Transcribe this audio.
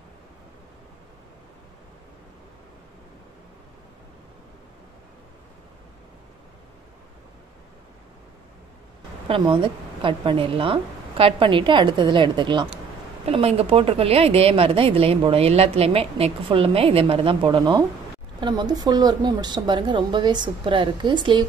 இப்போ நம்ம வந்து கட் பண்ணிடலாம். கட் பண்ணிவிட்டு அடுத்ததில் எடுத்துக்கலாம். இப்போ நம்ம இங்கே போட்டிருக்கோம் இல்லையா, இதே மாதிரி தான் இதுலேயும் போடணும். எல்லாத்துலேயுமே நெக் ஃபுல்லுமே இதே மாதிரி தான் போடணும். இப்போ நம்ம வந்து ஃபுல் ஒர்க்குமே முடிச்சிட்டோம் பாருங்கள். ரொம்பவே சூப்பராக இருக்குது. ஸ்லீவ்.